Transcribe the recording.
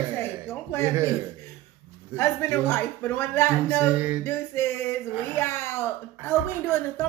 Don't play with me. Husband and wife. But on that note, deuces, we out. Oh, we ain't doing the thumb.